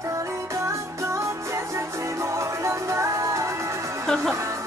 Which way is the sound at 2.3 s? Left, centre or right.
Right.